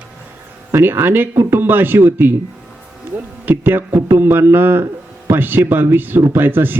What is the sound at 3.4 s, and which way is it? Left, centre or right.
Speech, right.